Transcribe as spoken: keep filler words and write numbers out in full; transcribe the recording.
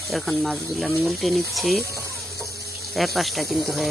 এখন মাছগুলো আমি উল্টে নিচ্ছি। পাশটা কিন্তু হয়ে।